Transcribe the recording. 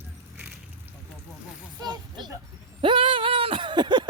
வேணாம், வேணாம்.